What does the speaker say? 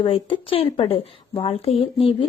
வைத்து செயல்படு. வாழ்க்கையில் நீ.